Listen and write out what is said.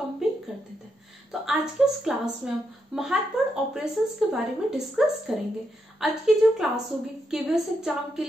कम भी कर देता है। तो आज के इस क्लास में हम महत्वपूर्ण ऑपरेशंस के बारे में डिस्कस करेंगे। आज की जो क्लास होगी केवीएस एग्जाम के